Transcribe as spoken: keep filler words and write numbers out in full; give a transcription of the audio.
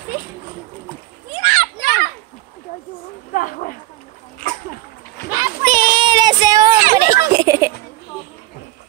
¡Tírese, hombre!